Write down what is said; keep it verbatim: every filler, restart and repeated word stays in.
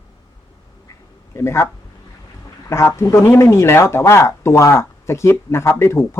เห็นไหมครับ นะครับถึงตัวนี้ไม่มีแล้วแต่ว่าตัวสคริปต์นะครับได้ถูก